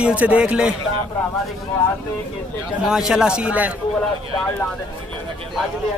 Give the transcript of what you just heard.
से देख ले, माशाल्लाह सील है।